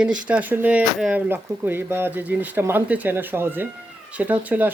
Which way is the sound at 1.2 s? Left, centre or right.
Right.